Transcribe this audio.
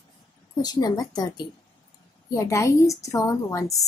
Question number 13. A die is thrown once.